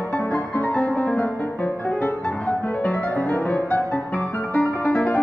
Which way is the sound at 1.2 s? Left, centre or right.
Left.